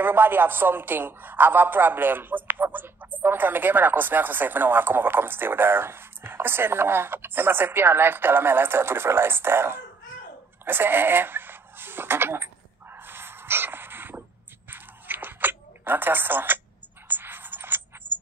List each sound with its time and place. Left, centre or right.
0.0 s speech: right
12.9 s dog: right
14.7 s a sound: right
17.1 s music: right